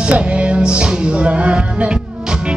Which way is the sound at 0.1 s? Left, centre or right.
Right.